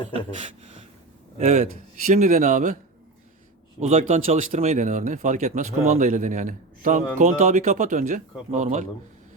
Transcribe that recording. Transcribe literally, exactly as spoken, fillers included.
Evet. Şimdi dene abi. Uzaktan çalıştırmayı dene örneğin. Fark etmez. Kumanda ile dene yani. Tamam, anda kontağı bir kapat önce. Normal. Kapatalım.